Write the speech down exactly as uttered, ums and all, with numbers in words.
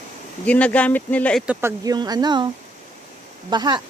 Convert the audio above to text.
Ginagamit nila ito pag yung ano, baha.